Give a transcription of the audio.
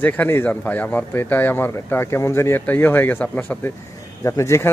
যেখানেই যান ভাই, আমার তো এটাই আমার একটা কেমন জানি একটা ইয়ে হয়ে গেছে আপনার সাথে, যে আপনি যেখানে।